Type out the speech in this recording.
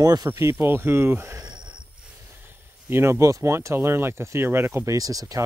More for people who, you know, both want to learn like the theoretical basis of